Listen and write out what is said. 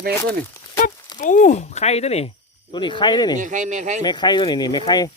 แม่ตัวนี้ ปุ๊บโอ้ไข่ตัวนี้ ตัวนี้ไข่ตัวนี้ แม่ไข่แม่ไข่ แม่ไข่ตัวนี้นี่แม่ไข่